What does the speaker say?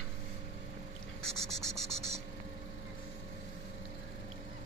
Кс-кс-кс-кс.